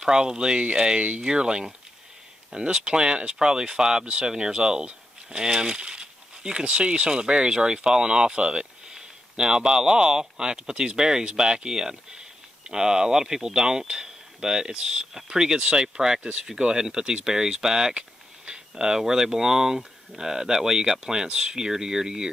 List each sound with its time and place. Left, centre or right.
0.0 s speech: centre